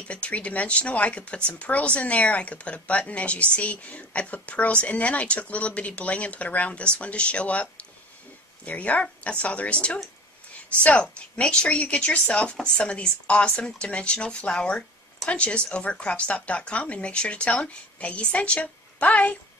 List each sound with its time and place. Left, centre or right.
0.1 s speech: left